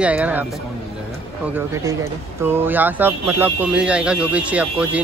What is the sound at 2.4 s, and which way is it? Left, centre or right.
Speech, centre.